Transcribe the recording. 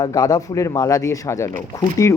গাঁদা ফুলের মালা দিয়ে সাজানো। খুঁটির।